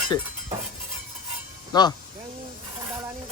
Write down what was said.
Si. No.